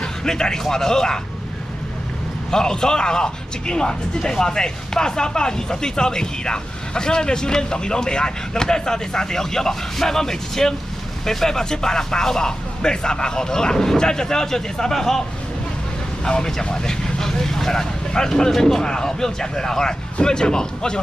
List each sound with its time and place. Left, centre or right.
0.0 s speech: centre
2.5 s speech: centre
16.3 s speech: centre